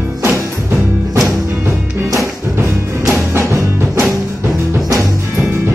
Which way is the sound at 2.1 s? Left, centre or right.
Right.